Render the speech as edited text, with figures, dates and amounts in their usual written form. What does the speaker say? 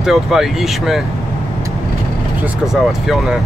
Te odwaliliśmy. Wszystko załatwione.